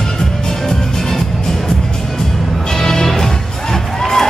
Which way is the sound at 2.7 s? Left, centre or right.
Centre.